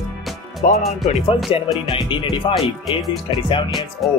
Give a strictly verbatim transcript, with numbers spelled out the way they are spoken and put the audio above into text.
Born on twenty-first January nineteen eighty-five, age is thirty-seven years old.